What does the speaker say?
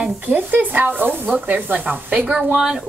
And get this out. Oh, look, there's like a bigger one.